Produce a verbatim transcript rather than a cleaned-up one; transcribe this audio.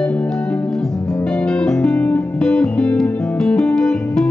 (no speech)